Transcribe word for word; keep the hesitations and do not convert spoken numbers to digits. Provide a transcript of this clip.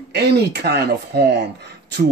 Any kind of harm to